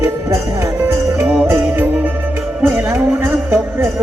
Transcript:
ด็จพระท่านคอยดู ห้วยเหลาน้ำตกเรือ